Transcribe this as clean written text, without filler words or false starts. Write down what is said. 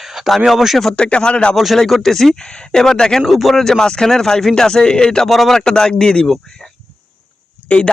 তো আমি অবশ্যই প্রত্যেকটা ফাটে ডাবল সেলাই করতেছি। এবার দেখেন উপরের যে মাঝখানের পাইপিংটা আছে, এইটা বরাবর একটা দাগ দিয়ে দিব। এই।